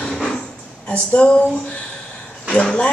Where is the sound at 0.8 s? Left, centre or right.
Left.